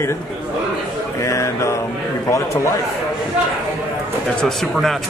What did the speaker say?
And we brought it to life. It's a supernatural.